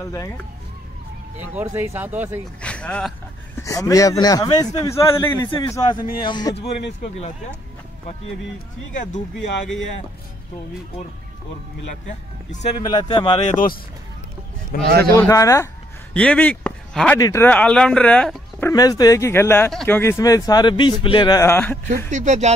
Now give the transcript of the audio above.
जाएंगे। एक और सही, सात और सही। हमें इस पे विश्वास है लेकिन इससे विश्वास नहीं है, हम मजबूरी नहीं इसको खिलाते हैं। बाकी अभी ठीक है, धूप भी आ गई है तो भी और मिलाते हैं, इससे भी मिलाते हैं। हमारे ये दोस्त शकूर खान है, ये भी हार्ड हिटर है, ऑलराउंडर है, पर मैच तो एक ही खेला है क्योंकि इसमें सारे 20 प्लेयर है। छुट्टी पे।